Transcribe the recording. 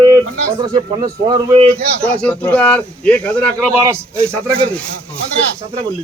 1550, 16 रुपये, 1600 तुकार, 1011, 12, 17 कर रे, 17 म्हणले.